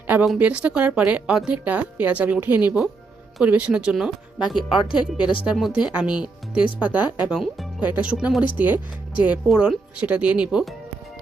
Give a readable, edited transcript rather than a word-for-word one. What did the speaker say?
এবং বেরেস্তা করার পরে অর্ধেকটা পেঁয়াজ আমি উঠিয়ে নিব পরিবেশনের জন্য। বাকি অর্ধেক বেরেস্তার মধ্যে আমি তেজপাতা এবং কয়েকটা শুকনো মরিচ দিয়ে যে ফোড়ন সেটা দিয়ে নিব।